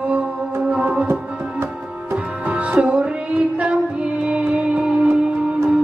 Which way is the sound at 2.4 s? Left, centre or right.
Right.